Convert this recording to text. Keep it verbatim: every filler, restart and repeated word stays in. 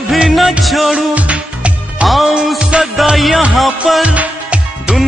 भी न छोड़ूं, आऊं सदा यहाँ पर।